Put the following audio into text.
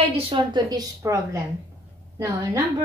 This one to this problem. Now, number